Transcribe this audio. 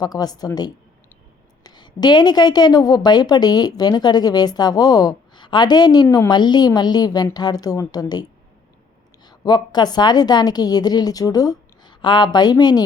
వస్తుంది. దేనికైతే నువ్వు భయపడి వెనుకడుగు వేస్తావో అదే నిన్ను మళ్ళీ మళ్ళీ వెంటాడుతూ ఉంటుంది. ఒక్కసారి దానికి ఎదురెళ్ళి చూడు, ఆ భయమే నీ.